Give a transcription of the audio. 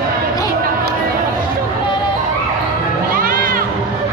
Wala!